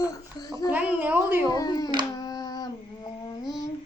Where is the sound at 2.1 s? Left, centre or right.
Centre.